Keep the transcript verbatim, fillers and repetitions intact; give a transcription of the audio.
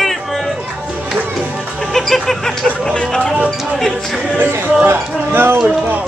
No, he's not.